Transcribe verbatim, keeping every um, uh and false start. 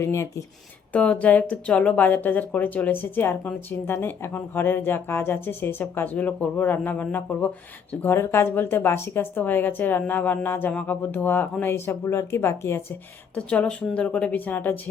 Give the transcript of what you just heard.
করিনি আর কি। তো যাই হোক, তো চলো বাজার টাজার করে চলে এসেছি, আর কোনো চিন্তা নেই। এখন ঘরের যা কাজ আছে সেই সব কাজগুলো করবো, রান্না বান্না করবো। ঘরের কাজ বলতে বাসি কাজ তো হয়ে গেছে, রান্না বান্না, জামা কাপড় ধোয়া, এখন এইসবগুলো আর কি বাকি আছে। তো চলো সুন্দর করে বিছানাটা।